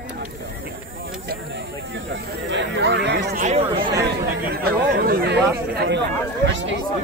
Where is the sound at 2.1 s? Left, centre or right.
Right.